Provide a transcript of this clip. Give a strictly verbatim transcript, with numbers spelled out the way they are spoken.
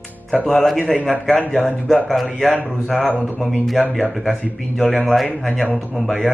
Satu hal lagi saya ingatkan, jangan juga kalian berusaha untuk meminjam di aplikasi pinjol yang lain hanya untuk membayar.